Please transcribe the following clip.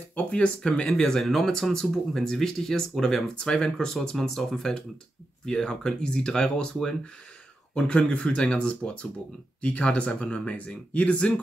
Obvious können wir entweder seine Normal Summon zubucken, wenn sie wichtig ist, oder wir haben zwei Vanquish Souls Monster auf dem Feld und wir können easy 3 rausholen und können gefühlt sein ganzes Board zubucken. Die Karte ist einfach nur amazing. Jedes Synchro